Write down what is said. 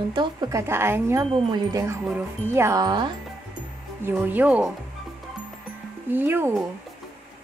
Contoh perkataan yang bermula dengan huruf ya, yoyo, yu.